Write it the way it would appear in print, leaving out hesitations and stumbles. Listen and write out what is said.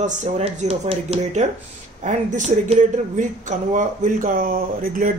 7805 regulator, and this regulator will regulate.